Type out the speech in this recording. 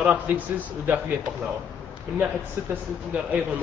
لكزس وداخليه بقلاوه. من ناحية الستة سلندر أيضا.